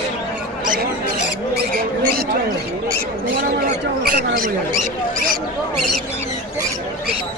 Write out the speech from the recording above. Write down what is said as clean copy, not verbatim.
তোমার আমার বাচ্চা অবস্থা খারাপ হয়ে যাবে।